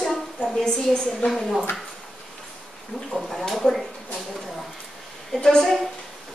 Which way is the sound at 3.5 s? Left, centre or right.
Centre.